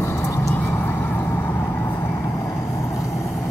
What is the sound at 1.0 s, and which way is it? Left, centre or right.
Vehicle, left.